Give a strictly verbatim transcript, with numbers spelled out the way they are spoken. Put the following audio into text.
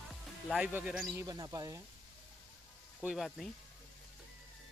Live वगैरह नहीं बना पाए हैं, कोई बात नहीं।